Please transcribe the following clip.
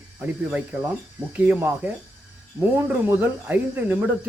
அனுப்பி வைக்கலாம். முக்கியமாக 3 முதல் 5 நிமிடத்தில்.